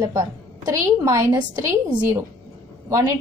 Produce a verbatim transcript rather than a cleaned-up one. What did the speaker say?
பாரு three minus three zero one.